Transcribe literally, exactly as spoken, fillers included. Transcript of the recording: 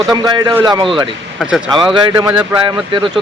প্রথম গাড়িটা হলো আমাকে গাড়ি। আচ্ছা আচ্ছা। আমার গাড়িটার মাঝে প্রায় আমরা তেরো।